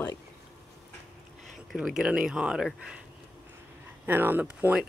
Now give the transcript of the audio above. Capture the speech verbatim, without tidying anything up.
Like, could we get any hotter? And on the point